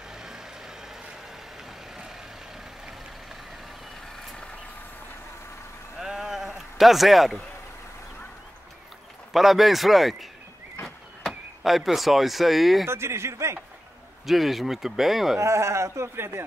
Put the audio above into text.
Tá zero. Parabéns, Frank. Aí, pessoal, isso aí. Tô dirigindo bem? Dirige muito bem, ué. Ah, tô aprendendo.